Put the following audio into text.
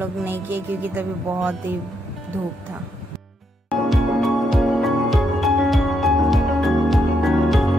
लोग नहीं किए क्योंकि तभी बहुत ही धूप था।